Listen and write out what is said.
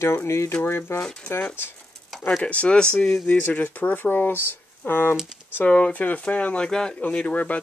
Don't need to worry about that. Okay, so these are just peripherals. So if you have a fan like that, you'll need to worry about